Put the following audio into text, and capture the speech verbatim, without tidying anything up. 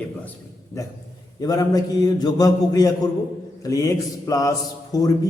A plus B। দেখো, এবার আমরা কি যোগভাগ প্রক্রিয়া করব। তাহলে x plus four B.